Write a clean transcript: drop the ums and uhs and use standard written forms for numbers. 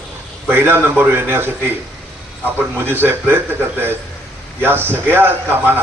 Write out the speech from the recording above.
पहिल्या नंबरवर येण्यासाठी आपण मोदी साहेब प्रयत्न करतायत. या सगळ्या कामांना.